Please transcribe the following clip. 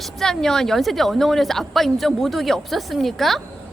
13년 연세대 언어원에서 아빠 임종 모독이 없었습니까?